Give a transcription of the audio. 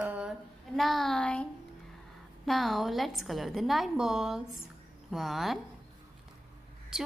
9. Now let's color the 9 balls. 1, 2.